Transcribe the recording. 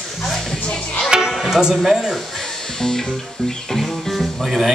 It doesn't matter. I'm gonna get angry.